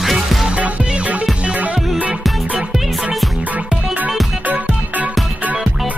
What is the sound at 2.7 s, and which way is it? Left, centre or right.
Music, centre.